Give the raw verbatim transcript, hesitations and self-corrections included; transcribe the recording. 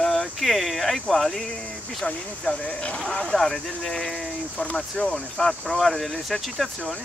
Che, ai quali bisogna iniziare a dare delle informazioni, far provare delle esercitazioni.